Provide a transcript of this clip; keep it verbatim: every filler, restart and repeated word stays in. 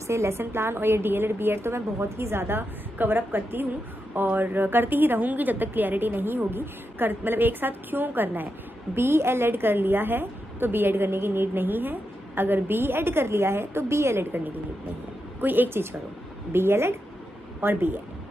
से lesson plan और ये D L add B Ed तो मैं बहुत ही ज़्यादा कवर अप करती हूँ और करती ही रहूँगी जब तक क्लियरिटी नहीं होगी। कर मतलब एक साथ क्यों करना है? B L add कर लिया है तो बी एड करने की नीड नहीं है, अगर बी एड कर लिया है तो B L add करने की नीड नहीं है। कोई एक चीज़ करो, B L add और बी एड।